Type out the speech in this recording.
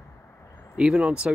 Even on social.